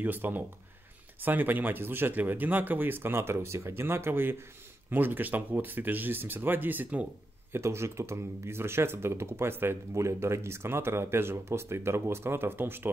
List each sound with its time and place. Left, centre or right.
0.0 s speech: right
7.5 s speech: right
9.9 s speech: right